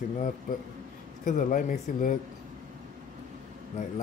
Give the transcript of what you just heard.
Enough, but it's because the light makes it look like.